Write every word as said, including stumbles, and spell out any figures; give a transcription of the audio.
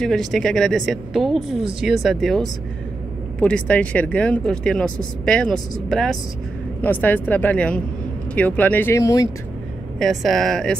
A gente tem que agradecer todos os dias a Deus por estar enxergando, por ter nossos pés, nossos braços, nós estar trabalhando. Que eu planejei muito essa, essa.